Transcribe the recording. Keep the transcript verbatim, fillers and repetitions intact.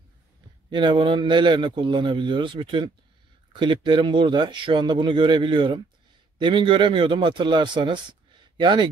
Yine bunun nelerini kullanabiliyoruz? Bütün kliplerim burada. Şu anda bunu görebiliyorum. Demin göremiyordum hatırlarsanız. Yani.